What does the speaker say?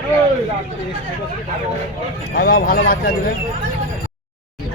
বাবা ভালো বাচ্চা দেবে।